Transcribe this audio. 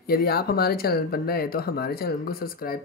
यदि आप हमारे चैनल पर नए हैं तो हमारे चैनल को सब्सक्राइब।